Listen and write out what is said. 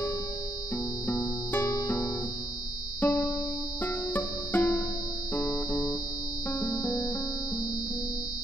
(no speech)